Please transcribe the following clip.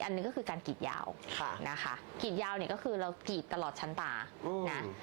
อันนึงก็คือการกรีดยาว ค่ะ นะคะกรีดยาวเนี่ยก็คือเรากรีดตลอดชั้นตานะ